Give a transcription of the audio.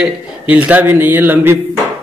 हिलता भी नहीं है, लंबी।